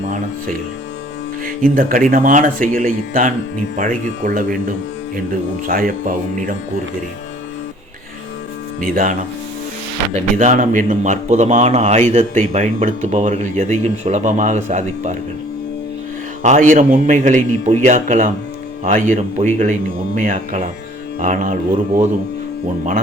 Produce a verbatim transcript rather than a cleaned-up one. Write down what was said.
செயல். இந்த கடினமான செயலை தான் நீ பழகிக் கொள்ள வேண்டும் என்று உன் சாயப்பா உன்னிடம் கூறுகிறேன். நிதானம். அந்த நிதானம் என்னும் அற்புதமான ஆயுதத்தை பயன்படுத்துபவர்கள் எதையும் சுலபமாக சாதிப்பார்கள். ஆயிரம் உண்மைகளை நீ பொய்யாக்கலாம், ஆயிரம் பொய்களை நீ உண்மையாக்கலாம். ஆனால் ஒருபோதும் உன் மன